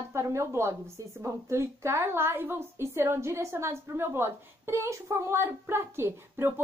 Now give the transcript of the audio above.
Para o meu blog. Vocês vão clicar lá e serão direcionados para o meu blog. Preencha o formulário para quê? Para eu